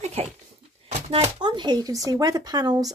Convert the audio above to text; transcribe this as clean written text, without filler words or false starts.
Okay, now on here you can see where the panels